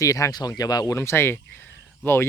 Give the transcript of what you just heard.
ทางช่องจะว่าอูน้ำไส้ เว้า